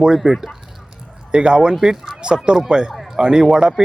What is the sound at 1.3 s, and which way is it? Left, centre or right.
Speech, right.